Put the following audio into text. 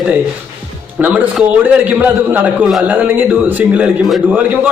നമ്മുടെ സ്ക്വാഡ് കളിക്കുമ്പോൾ അത് നടക്കുള്ളൂ. അല്ലാന്നുണ്ടെങ്കിൽ സിംഗിൾ കളിക്കുമ്പോൾ, ഡുവോ കളിക്കുമ്പോൾ.